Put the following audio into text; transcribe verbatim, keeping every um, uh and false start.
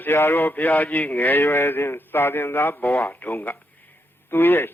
ဆရာတော်ဘုရားကြီးငယ်ရွယ်စဉ်စာသင်သားဘဝတုန်းကသူရဲ့။